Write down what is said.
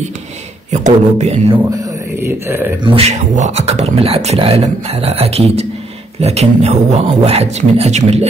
يقولوا بأنه مش هو أكبر ملعب في العالم، هذا أكيد، لكن هو واحد من أجمل.